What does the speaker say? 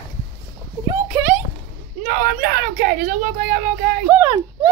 You okay? No, I'm not okay. Does it look like I'm okay? Hold on.